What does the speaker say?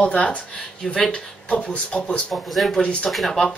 All that. You've heard purpose, purpose, purpose. Everybody's talking about.